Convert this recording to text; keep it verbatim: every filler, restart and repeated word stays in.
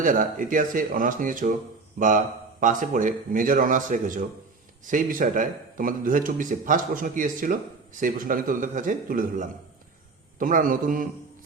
যারা ইতিহাসে অনার্স নিয়েছো বা পাশে পড়ে মেজর অনার্স রেখেছো, সেই বিষয়টায় তোমাদের দু হাজার চব্বিশে ফার্স্ট প্রশ্ন কী এসেছিলো, সেই প্রশ্নটা আমি তোমাদের কাছে তুলে ধরলাম। তোমরা নতুন।